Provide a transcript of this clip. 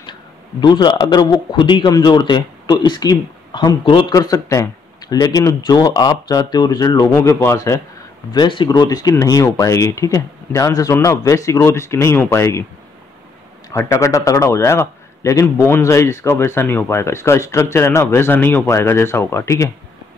दूसरा, अगर वो खुद ही कमज़ोर थे तो इसकी हम ग्रोथ कर सकते हैं, लेकिन जो आप चाहते हो रिजल्ट लोगों के पास है वैसी ग्रोथ इसकी नहीं हो पाएगी, ठीक है। ध्यान से सुनना, वैसी ग्रोथ इसकी नहीं हो पाएगी। हट्टा कट्टा तगड़ा हो जाएगा लेकिन बोन साइज इसका वैसा नहीं हो पाएगा, इसका स्ट्रक्चर है ना वैसा नहीं हो पाएगा जैसा होगा, ठीक है।